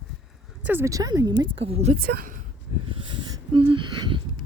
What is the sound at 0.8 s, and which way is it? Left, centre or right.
Speech, right.